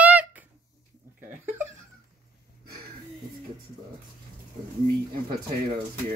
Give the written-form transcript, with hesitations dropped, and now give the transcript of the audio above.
Okay. Let's get to the meat and potatoes here.